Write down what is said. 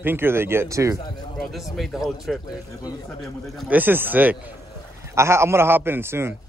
Pinker they get too. Bro, this made the whole trip, dude. This is sick. I'm gonna hop in soon.